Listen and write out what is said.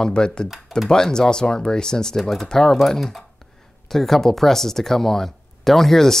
But the buttons also aren't very sensitive. Like the power button took a couple of presses to come on. Don't hear the